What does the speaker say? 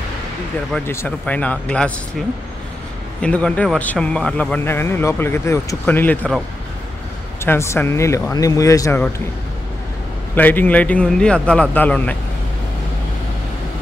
ఏర్పాటు చేశారు పైన గ్లాసెస్లు, ఎందుకంటే వర్షం అట్లా పడినా కానీ లోపలికైతే చుక్క నీళ్ళు అయితే రావు, ఛాన్సెస్ అన్నీ లేవు, అన్నీ మూసేసినారు కాబట్టి. లైటింగ్ ఉంది, అద్దాలు ఉన్నాయి.